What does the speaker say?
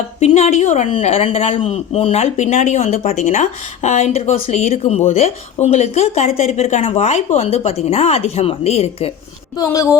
பின்னாடியும் 2 நாள் 3 நாள் பின்னாடியும் வந்து பார்த்திங்கன்னா இன்டர்கோர்ஸில் இருக்கும்போது உங்களுக்கு கருத்தரிப்பிற்கான வாய்ப்பு வந்து பார்த்திங்கன்னா அதிகம் வந்து இருக்குது. இப்போ உங்களுக்கு.